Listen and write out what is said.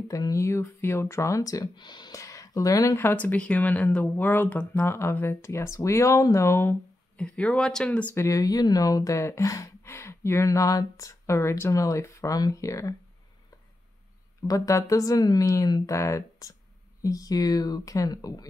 Than you feel drawn to. Learning how to be human in the world, but not of it. Yes, we all know, if you're watching this video, you know that you're not originally from here. But that doesn't mean that you can.